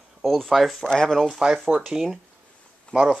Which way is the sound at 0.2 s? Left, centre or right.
Centre.